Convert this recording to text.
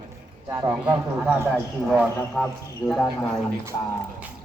สองก็คือผ้าไตรจีวรนะครับ อยู่ด้านใน